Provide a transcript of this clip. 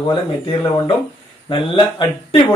അതുപോലെ മെറ്റീരിയൽ കൊണ്ടും നല്ല അടിപൊളി.